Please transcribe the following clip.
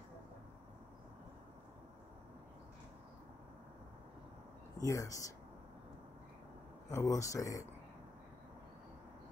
Yes, I will say it.